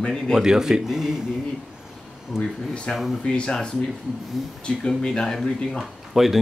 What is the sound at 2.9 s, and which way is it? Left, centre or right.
A man's voice, left.